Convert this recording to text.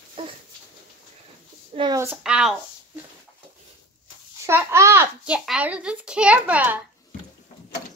No, it's out. Shut up! Get out of this camera!